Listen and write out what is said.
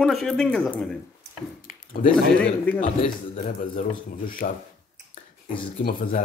אן א שיעור דינגען זיך מיט דעם. און דאס איז זיכער אז דאס דער רבי איז ארויסגעקומען אזוי שארף איז עס געקומען פון זיין.